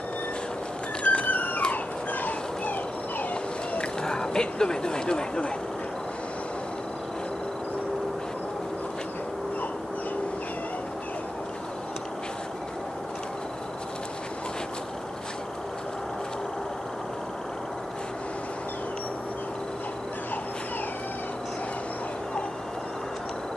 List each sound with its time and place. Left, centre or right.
1.0 s music: left
2.2 s a sound: left
4.0 s speech: centre